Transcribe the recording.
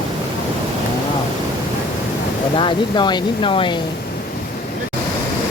ก็ได้นิดหน่อยนิดหน่อย